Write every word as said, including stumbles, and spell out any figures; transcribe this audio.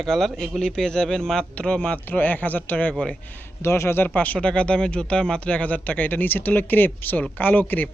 Colour. এগুলি পেয়ে যাবেন মাত্র মাত্র এক হাজার টাকা করে। দশ হাজার পাঁচশো টাকা দামের জুতা মাত্র এক হাজার টাকা। এটা নিচেরটা হলো ক্রেপ সোল, কালো ক্রেপ।